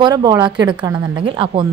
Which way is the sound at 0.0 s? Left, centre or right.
Centre.